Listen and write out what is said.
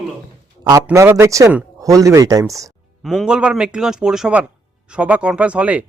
আপনারা দেখছেন হলদিবাড়ি টাইমস। মঙ্গলবার মেখলিগঞ্জ পৌরসভার সভা কনফারেন্স হলে।